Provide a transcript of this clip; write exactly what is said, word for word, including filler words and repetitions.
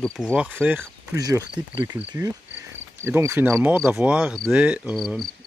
De pouvoir faire plusieurs types de cultures et donc finalement d'avoir des euh,